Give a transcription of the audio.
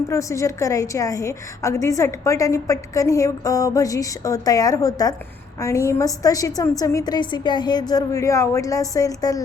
Procedure करायची आहे. अगदी झटपट आणि पटकन हे भजी तयार होतात आणि मस्त अशी चमचमीत रेसिपी आहे. जर व्हिडिओ आवडला असेल तर.